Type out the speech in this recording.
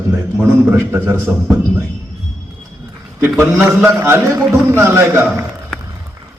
नाहीत, म्हणून भ्रष्टाचार संपत नाही. ते 50 लाख आले कुठून नालाय का?